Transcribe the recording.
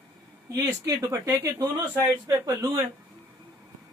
ये इसके दुपट्टे के दोनों साइड्स पे पल्लू हैं।